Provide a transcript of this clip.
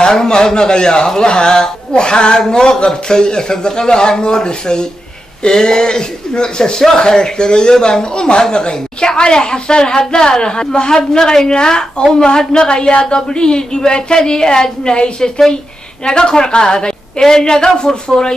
Waxaan u mahadnaqayaa hablaha waxaa noo qabtay ee sadaqadaha noo dhisay ee isa soo kharash gareeyey baanu u mahadnaqayna. Cali Xasan haddaan ahay mahadnaqaynaa oo mahadnaqayaa gabdhihii dhibaatadii aadna haysatay naga kor qaaday ee naga furfuray.